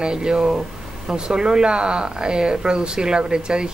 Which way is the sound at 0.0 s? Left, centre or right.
Right.